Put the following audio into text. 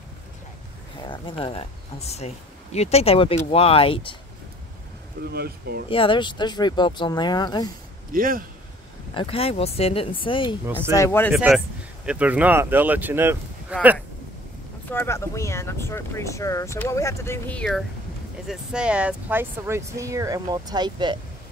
Okay, let me look. Let's see. You'd think they would be white. For the most part. Yeah, there's root bulbs on there, aren't there? Yeah. Okay, we'll send it and see. and We'll see. Say what it says. If there's not, they'll let you know. Right. I'm sorry about the wind. I'm pretty sure. So what we have to do here is it says place the roots here and we'll tape it.